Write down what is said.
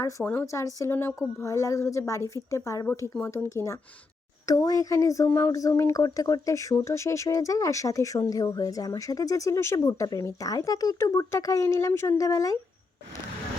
আর ফোনেও চার্জ ছিল না, খুব ভয় লাগছিল যে বাড়ি ফিরতে পারবো ঠিক মতন কিনা। তো এখানে zoom out zoom in করতে করতে শ্যুটও শেষ হয়ে যায় আর সাথে সন্ধেও হয়ে যায়। আমার সাথে যে ছিল সে ভুট্টা প্রেমী, তাই তাকে একটু ভুট্টা খাইয়ে নিলাম সন্ধেবেলায়।